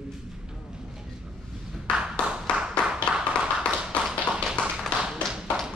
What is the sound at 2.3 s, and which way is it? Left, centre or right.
Clapping, right.